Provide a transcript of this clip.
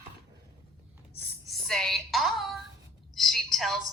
Say ah, she tells.